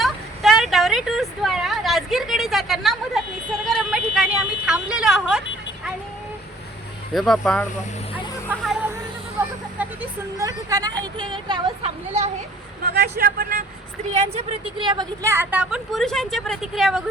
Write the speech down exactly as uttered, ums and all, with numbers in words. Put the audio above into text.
तर डवरे टूर्स द्वारा राजगीरकडे जाताना मधात निसर्गरम्य ठिकाणी आम्ही थांबलेलो आहोत आणि हे बा पहाड बा. आणि हे पहाड वगैरे तुम्ही बघू शकता, किती सुंदर ठिकाण आहे. इथे ट्रॅव्हल्स थांबलेले आहे. मगाशी आपण स्त्रियांच्या प्रतिक्रिया बघितल्या, आता आपण पुरुषांच्या प्रतिक्रिया बघू.